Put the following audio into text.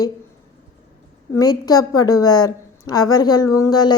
மீட்கப்படுவர். அவர்கள் உங்களை.